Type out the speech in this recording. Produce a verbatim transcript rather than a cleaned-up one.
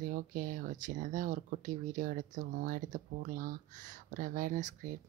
Okay, ஒரு சின்னதாக ஒரு குட்டி வீடியோ எடுத்துருவோம், எடுத்து போடலாம், ஒரு அவேர்னஸ் க்ரியேட்.